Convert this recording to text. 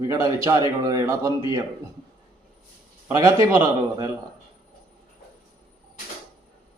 ವಿಕಟ ವಿಚಾರಿಗಳು, ಎಡಪಂಥೀಯರು, ಪ್ರಗತಿಪರರು ಅವರೆಲ್ಲ.